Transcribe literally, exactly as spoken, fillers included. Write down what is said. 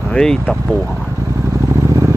Eita porra.